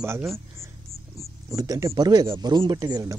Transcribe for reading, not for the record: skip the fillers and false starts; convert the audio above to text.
బాగా వృద్ధి అంటే బరువేగా, బరువును బట్టి.